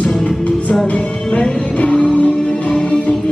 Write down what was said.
純真未變。